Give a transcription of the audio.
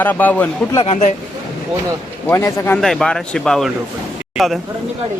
1252. कुठला कांदा आहे? वण्याचा कांदा आहे, 1252 रुपये. दादा.